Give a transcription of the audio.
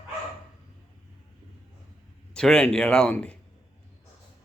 చూడండి ఎలా ఉంది.